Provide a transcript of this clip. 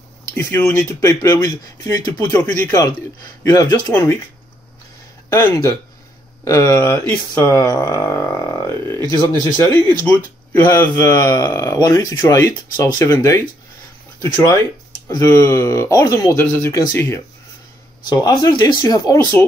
If you need to pay with, if you need to put your credit card, you have just 1 week. And if it is not necessary, it's good. You have 1 week to try it, so 7 days to try all the models as you can see here. So after this, you have also